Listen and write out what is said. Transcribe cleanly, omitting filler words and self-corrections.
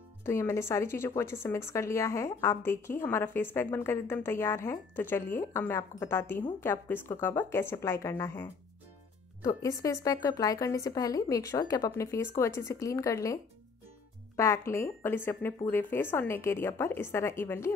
तो ये मैंने सारी चीज़ों को अच्छे से मिक्स कर लिया है। आप देखिए हमारा फेस पैक बनकर एकदम तैयार है। तो चलिए अब मैं आपको बताती हूँ कि आपको इसको कब कैसे अप्लाई करना है। तो इस फेस पैक को अप्लाई करने से पहले मेक श्योर कि आप अपने फेस को अच्छे से क्लीन कर लें। पैक लें और इसे अपने पूरे फेस और नेक एरिया पर इस तरह इवनली।